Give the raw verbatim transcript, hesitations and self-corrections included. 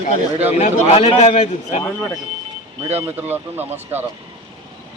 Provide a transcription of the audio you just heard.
Media మిత్రులకు media మిత్రులకు నమస్కారం.